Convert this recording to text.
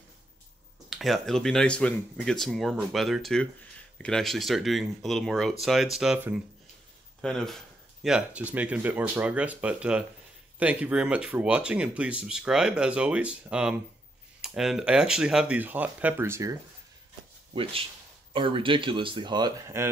Yeah, it'll be nice when we get some warmer weather too. I can actually start doing a little more outside stuff and kind of, yeah, just making a bit more progress. But thank you very much for watching, and please subscribe as always. And I actually have these hot peppers here, which are ridiculously hot. And